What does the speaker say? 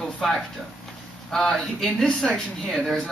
Factor. In this section here, there is an